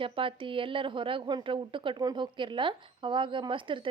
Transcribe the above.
ಚಪಾತಿ ಎಲ್ಲರ ಹೊರಗೆ ಹೊಂಟ್ರೆ ಊಟಕ್ಕೆ ಕಟ್ಕೊಂಡು ಹೋಗ್ತಿರಲ್ಲ, ಅವಾಗ ಮಸ್ತ್ ಇರ್ತೈತಿ.